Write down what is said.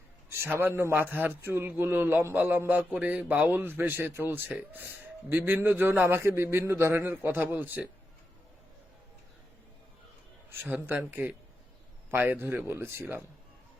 সামান্য মাথার চুলগুলো লম্বা লম্বা করে বাউল বেশে চলছে। বিভিন্ন জন আমাকে বিভিন্ন ধরনের কথা বলছে। সন্তানকে পায়ে ধরে বলেছিলাম।